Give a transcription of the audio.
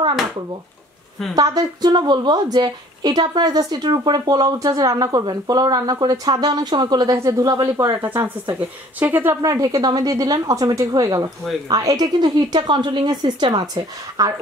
রান্না করব, তাদের জন্য বলবো যে এটা আপনারা জাস্ট এটার উপরে পোলাওটা যে রান্না করবেন, পোলাও রান্না করে ছাদে অনেক সময় করলে দেখা যাচ্ছে ধুলাবালি পড়ার একটা চান্সেস থাকে, সেক্ষেত্রে আপনারা ঢেকে দমে দিয়ে দিলেন, অটোমেটিক হয়ে গেল। আর এটা কিন্তু হিটটা কন্ট্রোলিং এর সিস্টেম আছে। আর